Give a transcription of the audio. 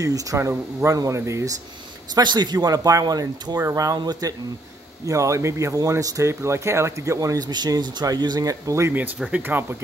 Trying to run one of these, especially if you want to buy one and toy around with it, and you know, maybe you have a 1-inch tape, you're like, hey, I'd like to get one of these machines and try using it. Believe me, it's very complicated.